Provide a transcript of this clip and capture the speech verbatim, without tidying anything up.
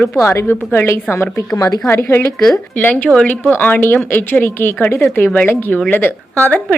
பொறுப்பு அறிவிப்புகளை சமர்ப்பிக்கும் அதிகாரிகளுக்கு லஞ்ச ஒழிப்பு ஆணையம் எச்சரிக்கை கடிதத்தை வழங்கியுள்ளது. அதன்படி.